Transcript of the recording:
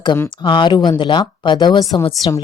610వ సంవత్సరంలో.